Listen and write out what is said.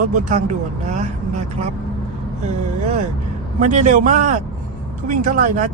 รถบนทางด่วนนะครับ เออ ไม่ได้เร็วมาก ก็วิ่งเท่าไหร่นะ